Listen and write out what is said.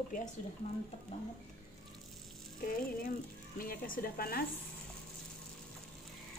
Ya, sudah mantap banget. Oke, ini minyaknya sudah panas.